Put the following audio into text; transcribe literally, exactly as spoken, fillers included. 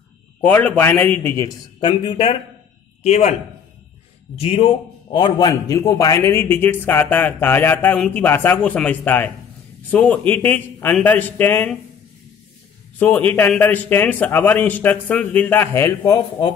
called binary digits. Computer केवल zero और one, जिनको बाइनरी डिजिट्स कहा कहा जाता है, उनकी भाषा को समझता है। So it is understand so it understands our instructions with the help of।